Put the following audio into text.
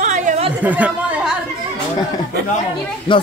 Vamos a llevar, si no te vamos a dejar. No.